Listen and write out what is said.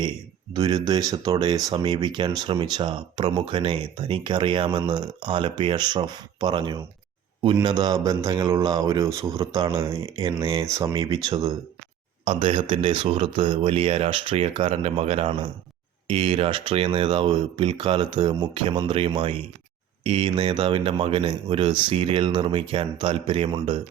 ദുരുദ്ദേശത്തോടെ സമീപിക്കാൻ ശ്രമിച്ച പ്രമുഖനെ തനിക്കറിയാമെന്ന് ആലപ്പി അഷ്റഫ് പറഞ്ഞു. ഉന്നത ബന്ധങ്ങളുള്ള ഒരു സുഹൃത്താണ് എന്നെ സമീപിച്ചത്. അദ്ദേഹത്തിന്റെ സുഹൃത്ത് വലിയ രാഷ്ട്രീയക്കാരന്റെ മകനാണ്. ഈ രാഷ്ട്രീയ നേതാവ് പിൽക്കാലത്ത് മുഖ്യമന്ത്രിയുമായി. ഈ നേതാവിന്റെ മകന് ഒരു സീരിയൽ നിർമ്മിക്കാൻ താൽപര്യമുണ്ട്.